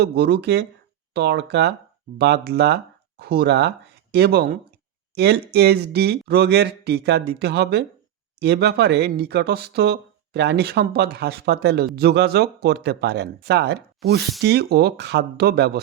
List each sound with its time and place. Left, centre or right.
0.0 s speech: right